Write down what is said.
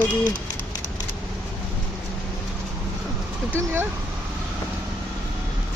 15 year.